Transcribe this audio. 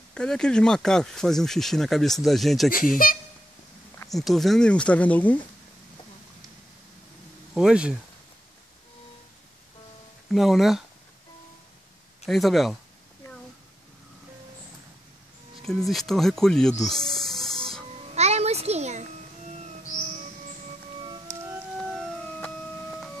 Cadê aqueles macacos que faziam xixi na cabeça da gente aqui, hein? Não tô vendo nenhum. Você tá vendo algum? Hoje? Não, né? Hein, Isabela? Não. Acho que eles estão recolhidos. Olha a mosquinha.